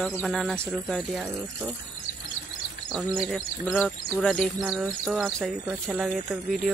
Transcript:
बनाना शुरू कर दिया दोस्तों। और मेरे ब्लॉग पूरा देखना दोस्तों, आप सभी को अच्छा लगे तो वीडियो।